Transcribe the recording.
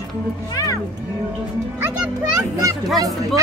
I can press the button.